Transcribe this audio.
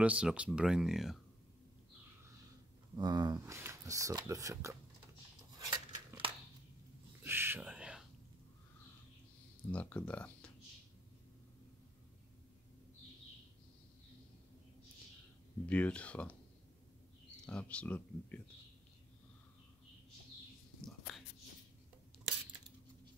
This looks brand new. It's so difficult to show you. Look at that. Beautiful. Absolutely beautiful. Okay.